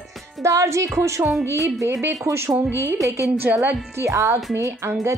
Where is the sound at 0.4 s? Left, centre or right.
Right.